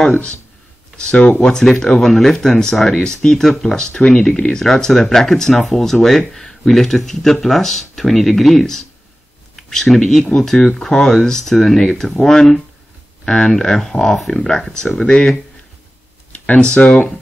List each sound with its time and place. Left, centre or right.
1.4 s speech: centre
16.6 s speech: centre